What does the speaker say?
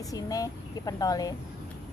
Isine iki pentole.